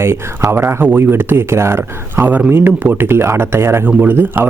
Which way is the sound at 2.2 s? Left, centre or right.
Right.